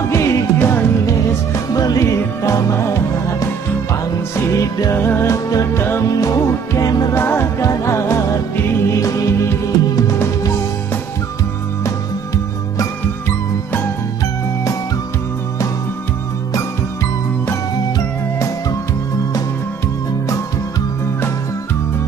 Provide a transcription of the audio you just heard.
Gelis beli tamat, pang sida ketemu kén ragan adi.